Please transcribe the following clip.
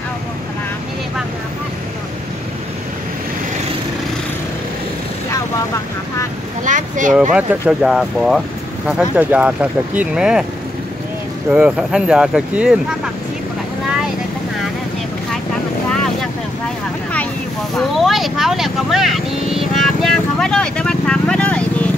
เอาบ่ข้าวหลาม นี่เด้บั้ง 5,000 เนาะ สิเอาบ่บั้ง 5,000 ข้าวหลามแซ่บ เออ มา เจ้าอยากบ่ คันเจ้าอยากก็กินแม่ เออ คันอยากก็กิน ถ้าบั้ง 10 บ่ได้ บ่ได้ ได้แต่หานะ แม่บ่ขายตามมันเช้า ยังแต่ไฟว่า มันใหม่อยู่บ่วะ โอ้ย เผาแล้วก็มานี่ หาบย่างเข้ามาเลย แต่ว่าทำมาเลยนี่